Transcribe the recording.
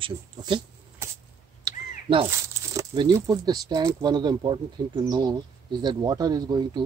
Okay. Now, when you put this tank, one of the important thing to know is that water is going to